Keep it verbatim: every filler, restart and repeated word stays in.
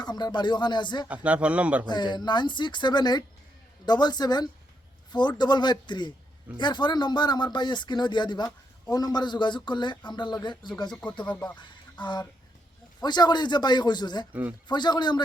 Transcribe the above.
আমরা বাড়ি ওখানে আছে। আপনার ফোন নম্বর? Nine six seven eight double seven four double five three. এরপরে নম্বর আমার ভাই স্ক্রিনেও দিয়া দিবা, ও নম্বরে যোগাযোগ করলে আমরা লগে যোগাযোগ করতে পারবা। আর পয়সা করে যে ভাই কইছো যে পয়সা করে আমরা।